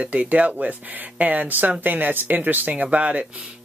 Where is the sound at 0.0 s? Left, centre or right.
Right.